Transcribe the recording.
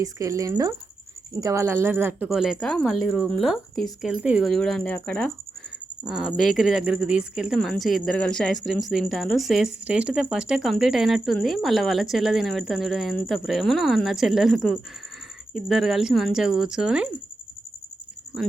తీసుకెళ్ళిండు. ఇంకా వాళ్ళు అల్లరి తట్టుకోలేక మళ్ళీ రూమ్లో తీసుకెళ్తే ఇదిగో చూడండి అక్కడ బేకరీ దగ్గరికి తీసుకెళ్తే మంచిగా ఇద్దరు కలిసి ఐస్ క్రీమ్స్ తింటారు. టేస్ట్ అయితే ఫస్టే కంప్లీట్ అయినట్టుంది. మళ్ళీ వాళ్ళ చెల్ల తినబెడుతుంది చూడండి, ఎంత ప్రేమను అన్న చెల్లెలకు. ఇద్దరు కలిసి మంచిగా కూర్చొని.